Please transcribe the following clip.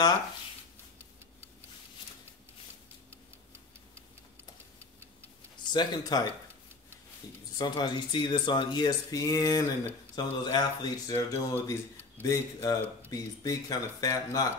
Knot. Second type. Sometimes you see this on ESPN and some of those athletes that are doing with these big kind of fat knot.